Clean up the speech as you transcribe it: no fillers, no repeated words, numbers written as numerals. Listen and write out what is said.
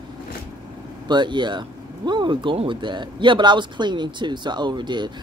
But yeah, where were we going with that? Yeah, but I was cleaning too, so I overdid.